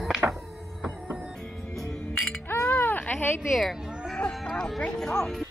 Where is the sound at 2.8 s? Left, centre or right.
Left.